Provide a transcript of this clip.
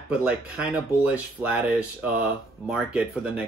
But like kind of bullish, flattish market for the next.